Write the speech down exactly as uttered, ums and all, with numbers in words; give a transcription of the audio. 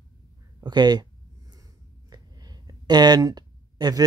Okay. And if